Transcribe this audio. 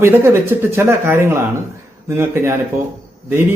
അപ്പൊ ഇതൊക്കെ വെച്ചിട്ട് ചില കാര്യങ്ങളാണ് നിങ്ങൾക്ക് ഞാനിപ്പോ.